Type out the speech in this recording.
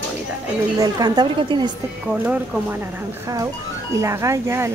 Bonita. El del Cantábrico tiene este color como anaranjado y la galla, el